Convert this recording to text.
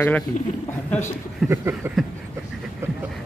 Lagi. Panas.